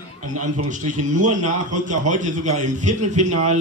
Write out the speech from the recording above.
In Anführungsstrichen nur Nachrücker, heute sogar im Viertelfinale.